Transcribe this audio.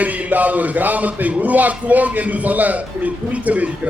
இல்லாத ஒரு கிராமத்தை உருவாக்குவோம் என்று சொல்லக்கூடிய துணிச்சல் இருக்கிறது.